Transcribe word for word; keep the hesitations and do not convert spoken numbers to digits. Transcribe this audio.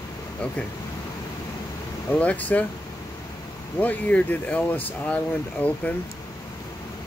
Okay. Alexa, what year did Ellis Island open?